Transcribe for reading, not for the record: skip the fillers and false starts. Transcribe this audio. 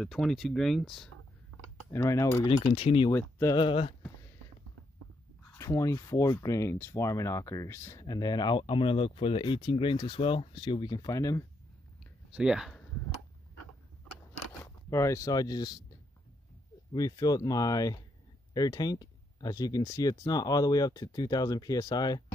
The 22 grains, and right now we're going to continue with the 24 grains Varminknockers, and then I'm gonna look for the 18 grains as well, see if we can find them. So yeah. All right, so I just refilled my air tank. As you can see, it's not all the way up to 2000 psi.